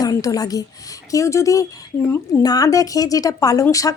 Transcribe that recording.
দুর্দান্ত লাগে। কেউ যদি না দেখে যেটা পালং শাক।